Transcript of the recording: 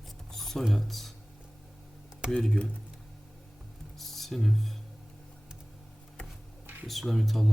Soyad virgül sinif. Şuradan bir tablo.